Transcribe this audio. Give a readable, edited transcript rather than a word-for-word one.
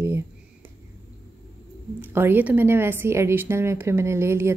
है। और ये तो मैंने वैसे ही एडिशनल में फिर मैंने ले लिया।